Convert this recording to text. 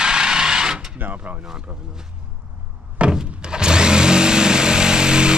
No, probably not, probably not.